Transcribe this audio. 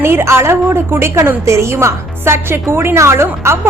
நீர் அளவோடு குடிக்கணும் தெரியுமா? சற்று கூடினாலும்.